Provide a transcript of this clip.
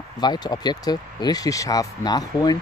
Weite Objekte richtig scharf nachholen.